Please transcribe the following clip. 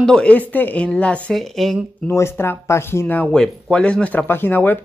Este enlace en nuestra página web. ¿Cuál es nuestra página web?